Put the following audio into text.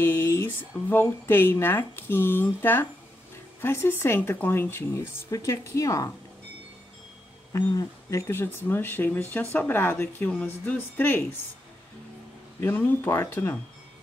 Voltei na quinta, faz 60 correntinhas, porque aqui, ó, é que eu já desmanchei, mas tinha sobrado aqui umas duas, três. Eu não me importo, não.